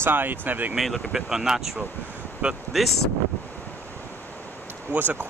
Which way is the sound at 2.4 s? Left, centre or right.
Centre.